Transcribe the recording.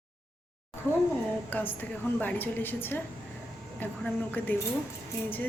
ও কাজ থেকে এখন বাড়ি চলে এসেছে, এখন আমি ওকে দেবো। এই যে।